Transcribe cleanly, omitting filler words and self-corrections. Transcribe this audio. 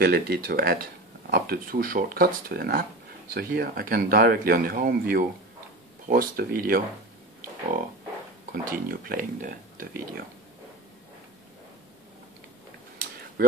Ability to add up to 2 shortcuts to an app. So here I can directly on the home view pause the video or continue playing the video. We